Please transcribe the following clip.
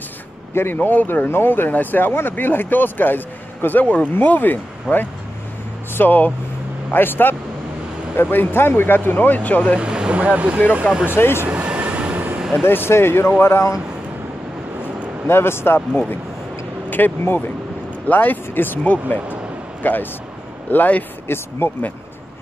Getting older and older, and I say, I want to be like those guys because they were moving, right? So I stopped. In time, we got to know each other, and we had this little conversation. And they say, you know what, Alan? Never stop moving. Keep moving. Life is movement, guys. Life is movement.